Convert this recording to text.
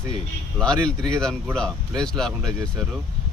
లారీలు తిరిగేదానికి కూడా ప్లేస్ లేకుండా చేశారు.